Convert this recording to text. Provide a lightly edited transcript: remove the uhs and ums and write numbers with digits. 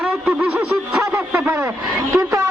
একটু বিশেষ ইচ্ছা থাকতে পারে, কিন্তু।